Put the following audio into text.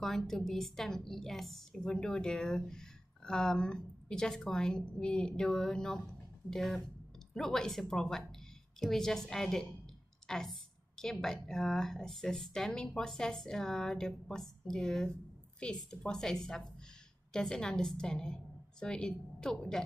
Going to be stem ES, even though the we just going we the no the root word is a provide. Okay, we just added S. Okay, but as a stemming process, the process itself doesn't understand. So it took that.